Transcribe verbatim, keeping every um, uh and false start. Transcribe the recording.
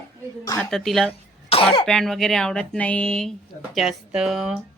आता तिला hot pant वगैरे आवडत नाही जास्त.